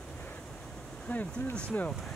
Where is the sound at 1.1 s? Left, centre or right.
Left.